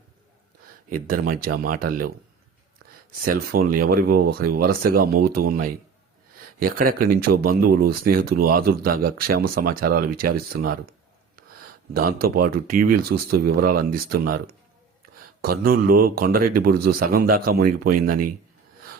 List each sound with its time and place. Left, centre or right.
1.0 s speech: right
3.2 s speech: right
6.3 s a sound: right
7.1 s speech: right